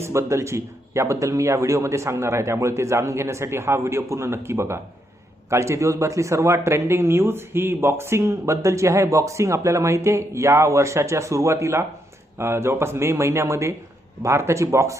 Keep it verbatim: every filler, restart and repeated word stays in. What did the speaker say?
बद्दलची, याबद्दल मी या व्हिडिओमध्ये सांगणार आहे. त्यामुळे ते जाणून घेण्यासाठी हा व्हिडिओ पूर्ण नक्की बघा. कालच्या दिवसभरातली सर्वात ट्रेंडिंग न्यूज ही बॉक्सिंगबद्दलची आहे. बॉक्सिंग आपल्याला माहिती आहे, या वर्षाच्या सुरुवातीला अ, जवळपास मे महिन्यामध्ये भारताची बॉक्स.